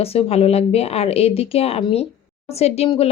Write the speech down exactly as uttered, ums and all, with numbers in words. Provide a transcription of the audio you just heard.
কাছেও ভালো লাগবে। আর এদিকে আমি মাছের ডিমগুলো।